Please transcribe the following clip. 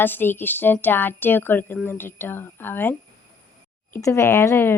ശ്രീകൃഷ്ണൻ ടാറ്റയൊക്കെ കൊടുക്കുന്നുണ്ട് കേട്ടോ അവൻ. ഇത് വേറൊരു.